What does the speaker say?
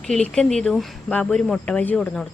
കിളിക്കെന്ത് ചെയ്തു, ബാബു ഒരു മുട്ട ബജി കൊടുന്നു.